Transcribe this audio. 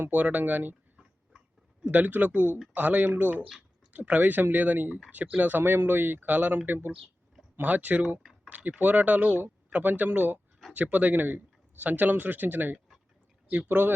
పోరాటం కానీ, దళితులకు ఆలయంలో ప్రవేశం లేదని చెప్పిన సమయంలో ఈ కాలారం టెంపుల్, మహాచెరువు, ఈ పోరాటాలు ప్రపంచంలో చెప్పదగినవి, సంచలనం సృష్టించినవి. ఈ.